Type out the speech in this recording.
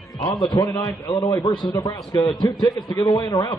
On the 29th, Illinois versus Nebraska. 2 tickets to give away in a raffle.